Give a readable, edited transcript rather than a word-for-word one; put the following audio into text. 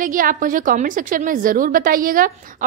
लगी आप मुझे कमेंट सेक्शन में ज़रूर बताइएगा।